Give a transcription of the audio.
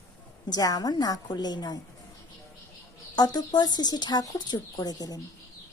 যা আমার না করলেই নয়। অতঃপর শ্রী শ্রী ঠাকুর চুপ করে গেলেন।